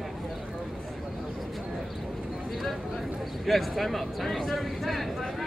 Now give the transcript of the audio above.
Yes, time out, time out.